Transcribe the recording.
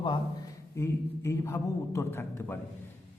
বা এইভাবেও উত্তর থাকতে পারে।